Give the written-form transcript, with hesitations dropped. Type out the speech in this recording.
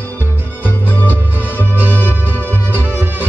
(no speech)